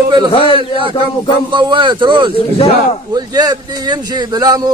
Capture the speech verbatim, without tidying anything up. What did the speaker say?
بالخيل يا كم وكم ضويت روس، والجيب دي يمشي بلا.